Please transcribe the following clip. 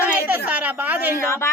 Sir ఆ బాధ ఏందో.